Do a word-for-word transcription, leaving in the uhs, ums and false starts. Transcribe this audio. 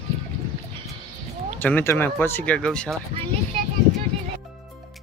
તો મિત્રો, મેં પહોંચી ગયા ગૌશાળા.